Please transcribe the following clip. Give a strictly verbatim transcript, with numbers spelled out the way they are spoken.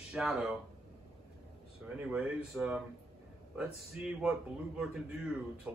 Shadow. So anyways, um, let's see what Blubler can do to